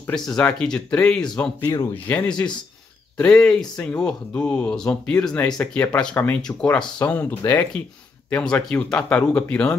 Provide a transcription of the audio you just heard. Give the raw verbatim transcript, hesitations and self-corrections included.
Precisar aqui de três Vampiro Gênesis, três Senhor dos Vampiros, né? Esse aqui é praticamente o coração do deck. Temos aqui o Tartaruga Pirâmide.